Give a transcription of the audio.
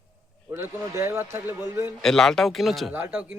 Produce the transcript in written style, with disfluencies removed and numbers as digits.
ওটার কোনো ড্রাইভার থাকলে বলবেন। এই লালটাও কিনেছো? হ্যাঁ, লালটাও।